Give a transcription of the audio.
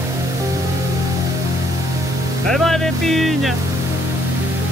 Aí vai, Betinha!